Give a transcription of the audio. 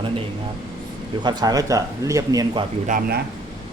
นั่นเองนะครับ ผิวขัดขาวก็จะเรียบเนียนกว่าผิวดำนะ